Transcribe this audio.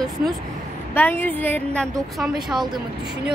Ben 100 üzerinden 95 aldığımı düşünüyorum.